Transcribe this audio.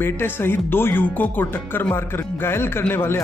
बेटे सहित दो युवकों को टक्कर मारकर घायल करने वाले।